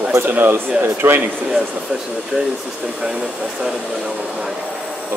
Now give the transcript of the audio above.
Professional training system. Yeah, professional training system kind of. I started when I was 9.